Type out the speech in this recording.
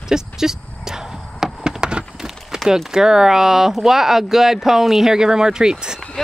Just. Good girl. What a good pony. Here, give her more treats.